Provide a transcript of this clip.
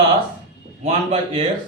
Plus one by x.